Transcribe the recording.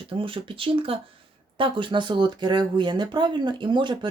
Тому що печінка також на солодке реагує неправильно і може.